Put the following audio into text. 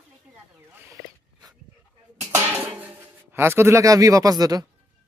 हाँ, इसको धुला के अभी वापस दो तो।